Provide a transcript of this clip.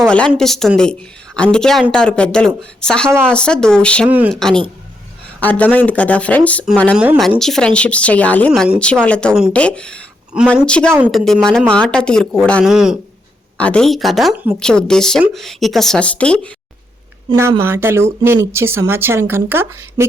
అనిపిస్తుంది. అందుకే అంటారు పెద్దలు సహవాస దోషం అని. అర్థమైంది కదా ఫ్రెండ్స్? మనము మంచి ఫ్రెండ్షిప్స్ చేయాలి. మంచి వాళ్ళతో ఉంటే మంచిగా ఉంటుంది మన మాట తీరు కూడాను. అదే ఈ కథ ముఖ్య ఉద్దేశ్యం. ఇక స్వస్తి. నా మాటలు, నేను ఇచ్చే సమాచారం కనుక మీకు